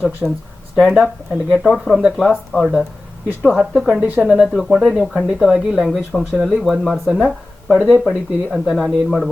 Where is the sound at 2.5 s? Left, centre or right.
Left.